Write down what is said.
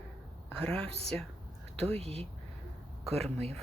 грався, хто її кормив.